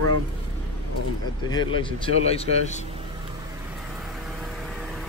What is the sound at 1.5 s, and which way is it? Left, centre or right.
A man's voice, centre.